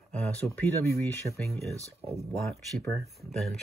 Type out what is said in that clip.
So PWE shipping is a lot cheaper than